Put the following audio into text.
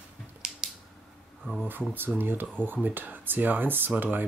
Aber funktioniert auch mit CR123.